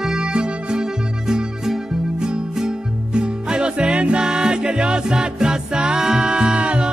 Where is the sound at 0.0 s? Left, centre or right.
Centre.